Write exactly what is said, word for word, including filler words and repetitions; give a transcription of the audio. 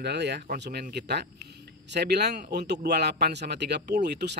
Ya konsumen kita. Saya bilang untuk dua puluh delapan sama tiga puluh itu.